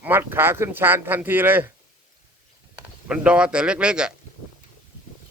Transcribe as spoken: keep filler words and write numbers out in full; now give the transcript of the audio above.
มัดขาขึ้นชานทันทีเลย มันดอแต่เล็กๆอ่ะ